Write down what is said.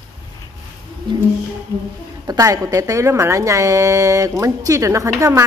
Tay của té té lúc mà là nhà của mình chỉ được nó hắn cho mà.